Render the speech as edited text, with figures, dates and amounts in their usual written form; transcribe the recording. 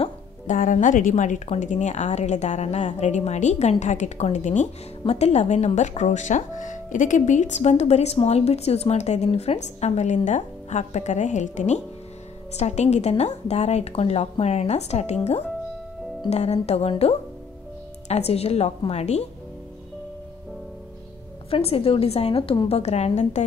ದಾರನ ರೆಡಿ ಮಾಡಿ ಇಟ್ಕೊಂಡಿದ್ದೀನಿ. 6 ಎಳೆ ದಾರನ ರೆಡಿ ಮಾಡಿ ಗಂಟು ಹಾಕಿಟ್ಕೊಂಡಿದ್ದೀನಿ. ಮತ್ತು 11 ನಂಬರ್ ಕ್ರೋಶ. ಇದಕ್ಕೆ ಬೀಡ್ಸ್ ಬಂದು ಬರೀ small beads use ಮಾಡ್ತಾಯಿದ್ದೀನಿ ಫ್ರೆಂಡ್ಸ್. ಆಮೇಲಿಂದ ಹಾಕ್ಬೇಕಾದ್ರೆ ಹೇಳ್ತೀನಿ. ಸ್ಟಾರ್ಟಿಂಗ್ ಇದನ್ನು ದಾರ ಇಟ್ಕೊಂಡು ಲಾಕ್ ಮಾಡೋಣ. ಸ್ಟಾರ್ಟಿಂಗು ದಾರನ ತಗೊಂಡು as usual lock ಮಾಡಿ ಫ್ರೆಂಡ್ಸ್. ಇದು ಡಿಸೈನು ತುಂಬ ಗ್ರ್ಯಾಂಡ್ ಅಂತ.